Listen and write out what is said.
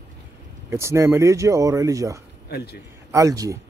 Its name Elijah or Elijah? Algae. Algae.